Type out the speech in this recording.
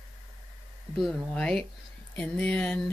Blue and white. And then